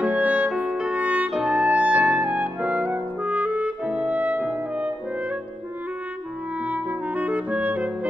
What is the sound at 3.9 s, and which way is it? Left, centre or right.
French horn, right.